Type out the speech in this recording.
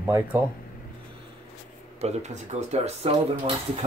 Michael. Brother Prince of Ghost R. Sullivan wants to come.